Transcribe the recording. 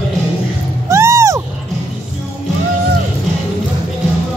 Woo!